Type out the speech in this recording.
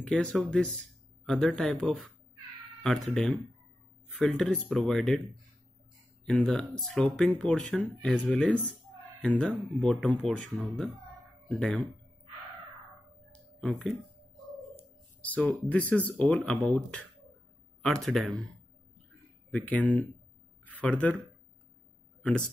In case of this other type of earth dam, filter is provided in the sloping portion as well as in the bottom portion of the dam. Okay, so this is all about earth dam. We can further understand.